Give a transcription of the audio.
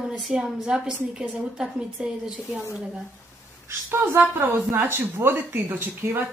Unesivam zapisnike za utakmice i dočekivam delegate. Što zapravo znači voditi i dočekivati?